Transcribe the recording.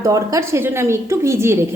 দরকার, সেজন্য আমি একটু ভিজিয়ে রেখে।